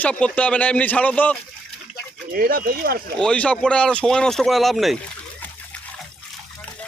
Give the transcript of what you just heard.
সব করতে হবে না, এমনি ছাড়ো তো। ওই সব করে আর সময় নষ্ট করে লাভ নেই।